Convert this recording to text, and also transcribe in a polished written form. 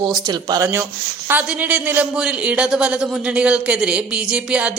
പോസ്റ്റിൽ പറഞ്ഞു. അതിനിടെ നിലമ്പൂരിൽ ഇടത് വലത് മുന്നണികൾക്കെതിരെ BJP.